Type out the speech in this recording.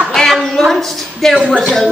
And once there was a